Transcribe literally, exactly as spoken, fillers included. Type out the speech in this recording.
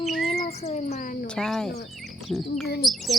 นี้เราเคยมาหนู ใช่ หนูยูนิคเจอ